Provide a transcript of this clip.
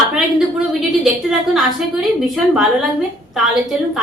আপনারা কিন্তু পুরো ভিডিওটি দেখতে থাকুন, আশা করি ভীষণ ভালো লাগবে। তাহলে চলুন।